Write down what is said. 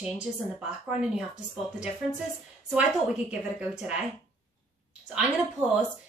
Changes in the background and you have to spot the differences. So I thought we could give it a go today. So I'm going to pause.